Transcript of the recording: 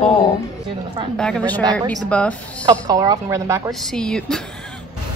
Ball. Do them the front. Back of the shirt, beat the buff. Cut the collar off and wear them backwards. See you.